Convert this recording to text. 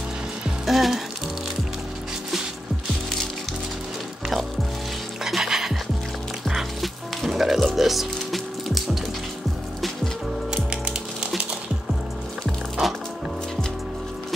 Help. Oh my god, I love this. This one too.